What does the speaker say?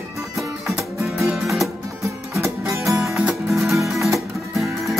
(no speech)